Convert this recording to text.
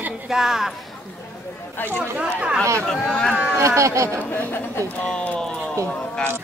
จ้า โอ้ครับ